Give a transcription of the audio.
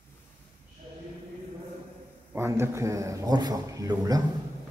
وعندك الغرفة الأولى.